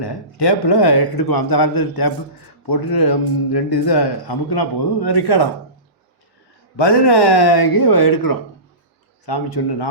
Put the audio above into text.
டேப்பில் எடுக்கும். அந்த காலத்தில் டேப்பு போட்டு ரெண்டு இதை அமுக்குனா போதும், ரெக்கார்ட் ஆகும். பஜனைக்கு எடுக்கிறோம். சாமி சொன்ன.